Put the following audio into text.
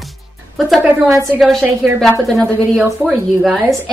What's up everyone, it's your girl Shay here, back with another video for you guys.